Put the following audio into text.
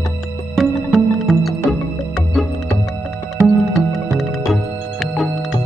(no speech)